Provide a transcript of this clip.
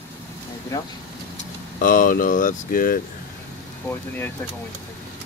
Anything else? Oh, no, that's good. 428 second window.